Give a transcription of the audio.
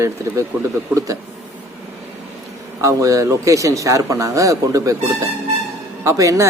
எடுத்துகிட்டு போய் கொண்டு போய் கொடுத்தேன். அவங்க லொக்கேஷன் ஷேர் பண்ணாங்க, கொண்டு போய் கொடுத்தேன். அப்போ என்ன